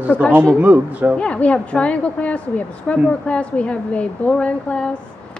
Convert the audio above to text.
This is the home of Moog, so. Yeah, we have triangle class, we have a scrubboard class, we have a bodhrán class.